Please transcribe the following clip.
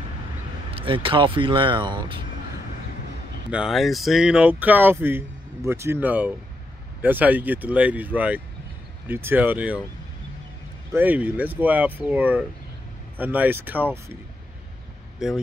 And coffee lounge. Now, I ain't seen no coffee, but you know, that's how you get the ladies right. You tell them, baby, let's go out for a nice coffee. Then when